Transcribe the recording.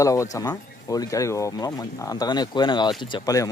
అవ్వచ్చు అన్న. Old category విభాగంలో అంతగానే ఎక్కువైనా కావచ్చు, చెప్పలేము.